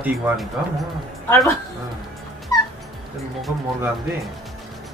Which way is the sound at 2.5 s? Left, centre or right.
Centre.